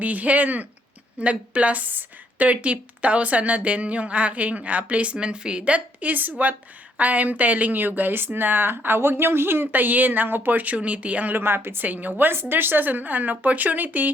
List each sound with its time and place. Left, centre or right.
0.0 s a woman's voice: right
11.3 s a woman's voice: right